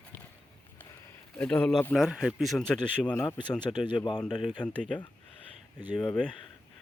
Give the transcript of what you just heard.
এটা হলো আপনার এই পিছন সাইডের সীমানা, পিছন সাইডের যে বাউন্ডারি ওইখান থেকে যেভাবে।